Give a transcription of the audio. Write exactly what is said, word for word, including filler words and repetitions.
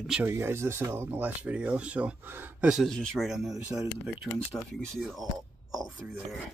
Show you guys this at all in the last video. So this is just right on the other side of the Victron stuff. You can see it all, all through there.